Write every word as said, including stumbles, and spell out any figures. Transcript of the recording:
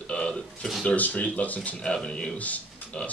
Uh, fifty-third Street, Lexington Avenue, uh,